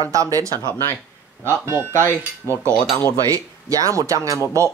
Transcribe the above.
Quan tâm đến sản phẩm này. Đó, một cây, một cổ tặng một vỉ, giá 100.000 một bộ.